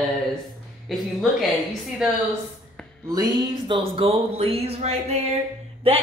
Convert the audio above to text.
If you look at it, you see those leaves, those gold leaves right there? That